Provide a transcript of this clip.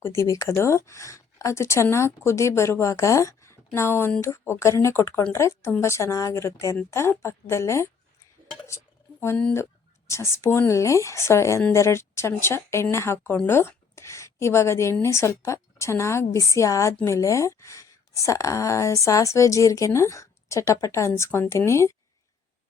ಕುದಿಬೇಕದು. ಅದು ಚೆನ್ನಾಗಿ ಕುದಿ ಬರುವಾಗ ನಾವು ಒಂದು ಒಗ್ಗರಣೆ ಕೊಟ್ಕೊಂಡ್ರೆ ತುಂಬ ಚೆನ್ನಾಗಿರುತ್ತೆ ಅಂತ ಪಕ್ಕದಲ್ಲೇ ಒಂದು ಸ್ಪೂನಲ್ಲಿ ಒಂದೆರಡು ಚಮಚ ಎಣ್ಣೆ ಹಾಕ್ಕೊಂಡು, ಇವಾಗ ಅದು ಎಣ್ಣೆ ಸ್ವಲ್ಪ ಚೆನ್ನಾಗಿ ಬಿಸಿ ಆದಮೇಲೆ ಸಾಸಿವೆ ಜೀರಿಗೆನ ಚಟಪಟ ಅನ್ಸ್ಕೊತೀನಿ.